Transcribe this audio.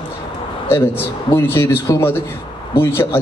Evet, bu ülkeyi biz kurmadık. Bu ülke